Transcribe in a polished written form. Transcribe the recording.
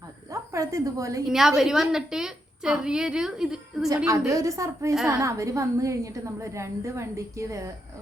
അത് അപ്പോഴത്തെ ഇതുപോലെ. ഇനി അവര് വന്നിട്ട് ചെറിയൊരു ഇത് കൂടി ഉണ്ട്. അതൊരു സർപ്രൈസ് ആണ്. അവര് വന്നു കഴിഞ്ഞിട്ട് നമ്മൾ രണ്ട് വണ്ടിക്ക്.